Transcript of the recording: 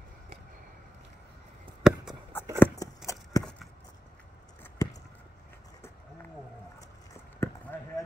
Oh, I had